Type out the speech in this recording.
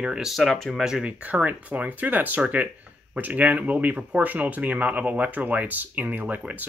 Is set up to measure the current flowing through that circuit, which again will be proportional to the amount of electrolytes in the liquid. So